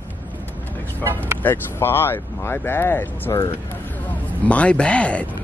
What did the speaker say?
X5. X5, my bad, sir. My bad.